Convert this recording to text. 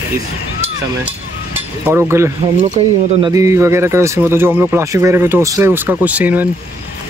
इस समय। और वो हम लोग का ही मतलब नदी वगैरह का मतलब जो हम लोग प्लास्टिक वगैरह का, तो उससे उसका कुछ सीन when.